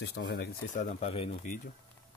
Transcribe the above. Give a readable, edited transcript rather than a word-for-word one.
Vocês estão vendo aqui, não sei se está dando para ver aí no vídeo.